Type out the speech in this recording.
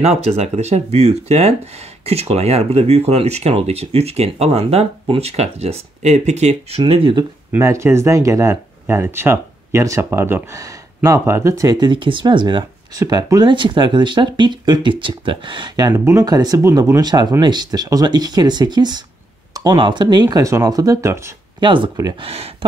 Ne yapacağız arkadaşlar? Büyükten küçük olan, yani burada büyük olan üçgen olduğu için üçgen alandan bunu çıkartacağız. Peki şunu ne diyorduk? Merkezden gelen, yani çap, yarıçap pardon. Ne yapardı? Teğetli dik kesmez mi? Süper. Burada ne çıktı arkadaşlar? Bir öklit çıktı. Yani bunun karesi bununla bunun çarpımına eşittir. O zaman 2 kere 8 16. Neyin karesi 16'da? 4. Yazdık buraya.